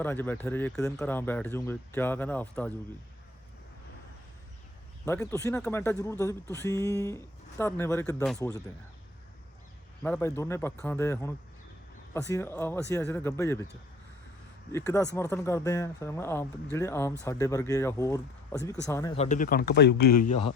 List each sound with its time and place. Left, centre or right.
0.0 s speech: centre
5.0 s speech: centre
10.0 s speech: centre
14.7 s speech: centre; by 20.4 s left